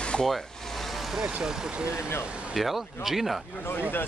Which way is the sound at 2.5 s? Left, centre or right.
Centre.